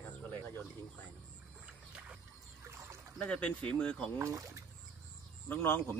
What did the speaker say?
ครับก็เลยก็โยนทิ้งไป น่าจะเป็นฝีมือของ น้องๆผม